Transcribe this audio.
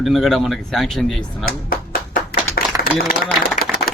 కూడా మనకి శాంక్షన్ చేయిస్తున్నారు. దీనివలన